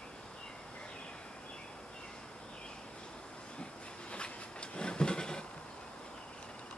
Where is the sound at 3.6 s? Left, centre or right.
Left.